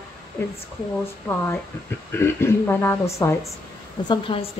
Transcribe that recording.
It's caused by melanocytes, and sometimes